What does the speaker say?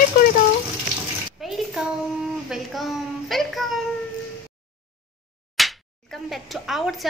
করে দাও। Welcome, welcome, welcome, welcome back to our.